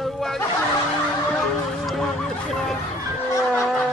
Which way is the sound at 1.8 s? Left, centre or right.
Centre.